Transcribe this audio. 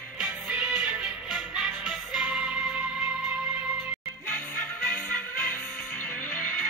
Let's see if you can match the sound. Let's have a race, have a race.